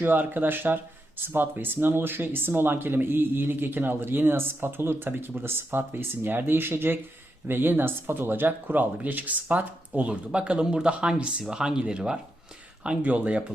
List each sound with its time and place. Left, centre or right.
0.0 s speech: right